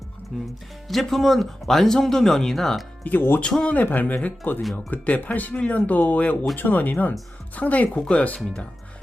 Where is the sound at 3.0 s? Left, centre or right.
Left.